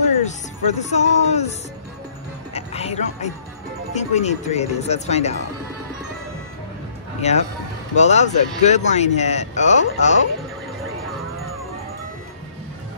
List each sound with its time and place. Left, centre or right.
0.2 s speech: left
2.5 s speech: centre
7.2 s speech: centre